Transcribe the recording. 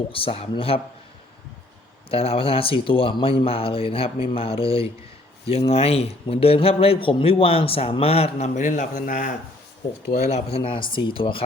63 นะครับ แต่ลาวพัฒนา 4 ตัวไม่มาเลยนะครับ ไม่มาเลย ยังไงเหมือนเดิมครับเลขผมที่วางสามารถนำไปเล่นลาวพัฒนา 6 ตัวและลาวพัฒนา 4 ตัวครับ